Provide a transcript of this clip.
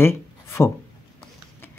C'est faux.